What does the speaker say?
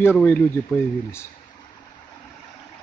Первые люди появились.